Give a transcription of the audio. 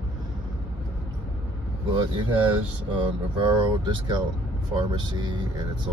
But it has a Navarro discount pharmacy, and it's